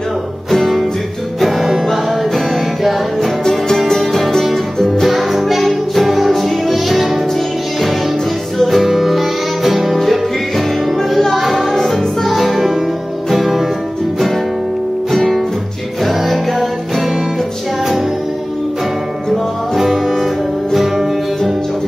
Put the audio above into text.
ทุกๆอย่างมาด้วยกัน นับเป็นช่วงชีวิตที่ดีที่สุดแม้เป็นแค่เพียงเวลาสั้นๆ ที่เคยเกิดขึ้นกับฉัน เพราะเธอจบ